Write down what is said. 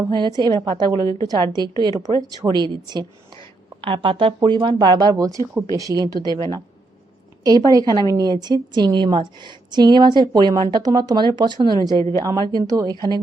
হয়ে গেছে। এবার পাতাগুলোকে একটু চারদিকে একটু এর উপরে ছড়িয়ে দিচ্ছি। আর পাতার পরিমাণ বারবার বলছি খুব বেশি কিন্তু দেবে না। এইবার এখানে আমি নিয়েছি চিংড়ি মাছ। চিংড়ি মাছের পরিমাণটা তোমরা তোমাদের পছন্দ অনুযায়ী দেবে। আমার কিন্তু এখানে।